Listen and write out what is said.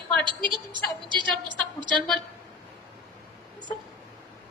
वाटत नाही का तुम्ही साहेबांच्या विचार बसता खुर्च्यांवर?